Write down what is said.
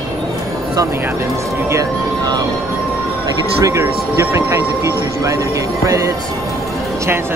Something happens, you get, like it triggers different kinds of features. You either get credits, chance.